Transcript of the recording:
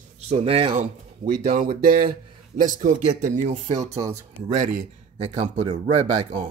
So now we done with that. Let's go get the new filters ready and come put it right back on.